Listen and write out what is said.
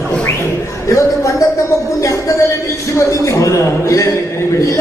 ಇವತ್ತು ಬಂದದ್ದು ನಮ್ಮ ಪುಣ್ಯ ಹಂತದಲ್ಲಿ ನಿಲ್ಲಿಸಿ ಬಂದಿದ್ದೆ. ಹೌದಾ? ಇಲ್ಲ.